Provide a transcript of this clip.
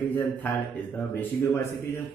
And third is the Basidiomycetes, and